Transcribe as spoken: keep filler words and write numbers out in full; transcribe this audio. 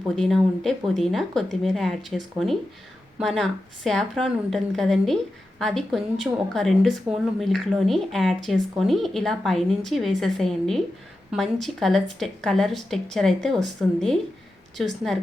పుదీనా ఉంటే పుదీనా, కొత్తిమీర యాడ్ చేసుకొని మన సాఫ్రాన్ ఉంటుంది కదండి, అది కొంచెం ఒక రెండు స్పూన్లు మిల్క్లోని యాడ్ చేసుకొని ఇలా పైనుంచి వేసేసేయండి. మంచి colour colour texture అయితే వస్తుంది. చూస్తున్నారు.